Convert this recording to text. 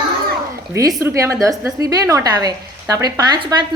20 રૂપિયામાં 10 10ની બે નોટ આવે, તો આપણે પાંચ પાંચ.